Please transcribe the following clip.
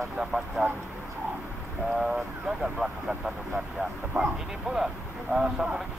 Dapatkan gagal melakukan tandukan yang tepat. Ini pula satu lagi.